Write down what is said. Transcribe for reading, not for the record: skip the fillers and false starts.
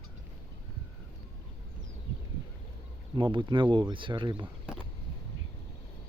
Мабуть, не ловиться риба.